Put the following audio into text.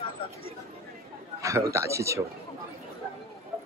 还有打气球。